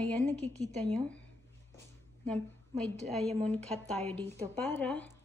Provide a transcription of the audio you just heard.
Ayan, nakikita nyo na may diamond cut tayo dito para